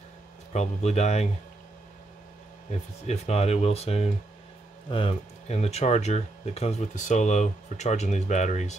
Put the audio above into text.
It's probably dying. If not, it will soon. And the charger that comes with the Solo for charging these batteries.